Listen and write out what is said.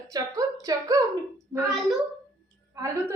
চকম চকম। আলু। আলু তো।